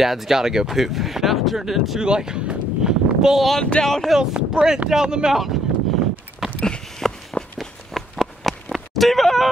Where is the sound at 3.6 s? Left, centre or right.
Centre.